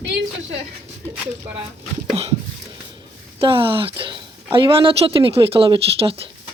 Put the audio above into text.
Інше ще стара. Так. А Івана чого ти не кликала вичищати?